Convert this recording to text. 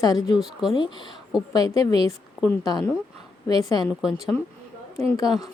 సరి చూసుకొని ఉప్పు అయితే వేసుకుంటాను. వేసాను కొంచెం. ఇంకా.